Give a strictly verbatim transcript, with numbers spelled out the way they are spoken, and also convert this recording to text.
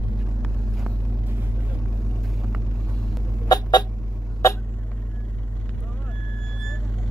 (no speech)